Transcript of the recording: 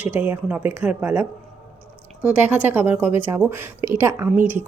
সেটাই এখন অপেক্ষার পালা। তো দেখা যাক আবার কবে যাব। তো এটা আমি ঠিক।